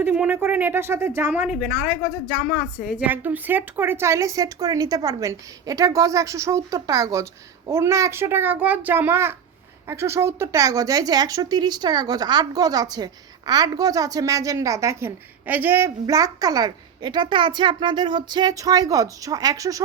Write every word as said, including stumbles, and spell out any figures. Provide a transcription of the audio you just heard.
যদি মনে করেন এটার সাথে জামা নেবেন, আড়াই গজের জামা আছে, এই যে একদম সেট করে চাইলে সেট করে নিতে পারবেন। এটা গজ একশো সত্তর টাকা গজ, ওড়না একশো টাকা গজ, জামা একশো সত্তর টাকা গজ। এই যে একশো তিরিশ টাকা গজ, আট গজ আছে, আট গজ আছে ম্যাজেন্ডা। দেখেন এই যে ব্ল্যাক কালার, এটাতে আছে আপনাদের হচ্ছে ছয় গজ, একশো।